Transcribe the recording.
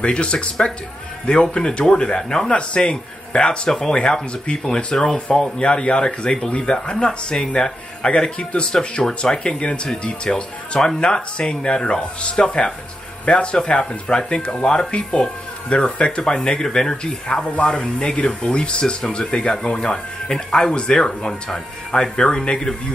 They just expect it. They open the door to that. Now, I'm not saying bad stuff only happens to people and it's their own fault and yada yada because they believe that. I'm not saying that. I got to keep this stuff short so I can't get into the details. So I'm not saying that at all. Stuff happens. Bad stuff happens, but I think a lot of people that are affected by negative energy have a lot of negative belief systems that they got going on. And I was there at one time. I had very negative views.